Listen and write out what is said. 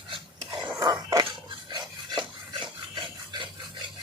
(no speech)